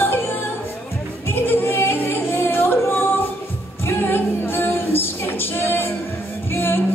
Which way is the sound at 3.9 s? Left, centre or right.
Left.